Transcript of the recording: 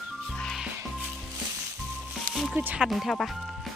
มันคือชันแถวปะ